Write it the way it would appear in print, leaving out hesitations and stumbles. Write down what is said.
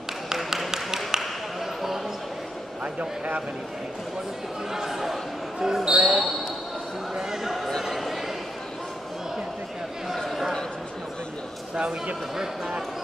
I don't have anything. What is the team score? 2 red. 2 red? Yeah. We can't take that penalty because there's no video. So we give the brick back.